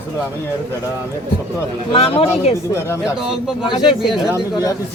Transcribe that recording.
আমি এর যেটা আমি একটা ছোট্ট আছি। মা মরে গেছে। আমি বিয়া দিছি।